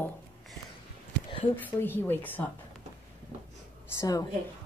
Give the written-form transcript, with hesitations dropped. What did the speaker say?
Hopefully he wakes up. So. Okay.